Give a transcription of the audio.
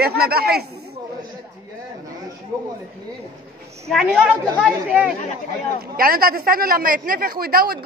في مباحث. يعني يقعد لغاية إيه؟ يعني انت هتستنوا لما يتنفخ ويدود.